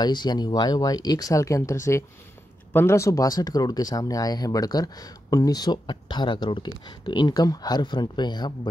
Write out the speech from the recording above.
यानी YoY एक साल के अंतर से 1562 करोड़ के सामने आए हैं, बढ़कर 1918 करोड़ के। तो इनकम हर फ्रंट पे यहाँ।